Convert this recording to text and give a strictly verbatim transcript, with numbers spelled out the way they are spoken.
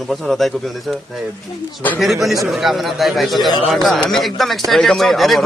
पर्छ र दाइको बिहे हुँदैछ। फेरि पनि शुभकामना दाइ भाइको तर्फबाट। हामी एकदम एक्साइटेड छौँ, धेरै।